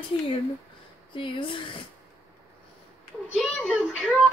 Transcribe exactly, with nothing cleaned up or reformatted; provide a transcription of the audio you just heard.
Jeez. Jesus Christ!